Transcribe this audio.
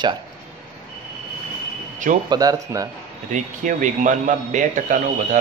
4. જો પદાર્થના રેખીય વેગમાનમાં 2 ટકાનો વધારો.